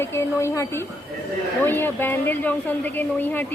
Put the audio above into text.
থেকে নৈহাটি, ব্যান্ডেল জংশন থেকে নৈহাটি।